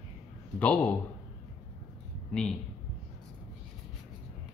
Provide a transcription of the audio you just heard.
Double knee.